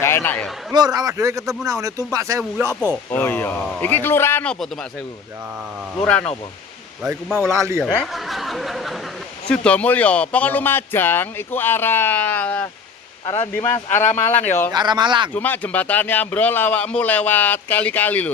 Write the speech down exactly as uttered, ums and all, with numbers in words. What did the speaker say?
Gak enak ya. Lur, awak dhewe ketemu nang ngene Tumpak Sewu ya apa? Oh iya. Iki kelurahan apa Tumpak Sewu? Ya. Kelurahan apa? Lah iku mau lali ya. Eh? Sidomulyo. Pokok Lumajang iku arah arah ndi, Mas? Arah Malang ya. Arah Malang. Cuma jembatannya ambrol, awakmu lewat kali-kali lho.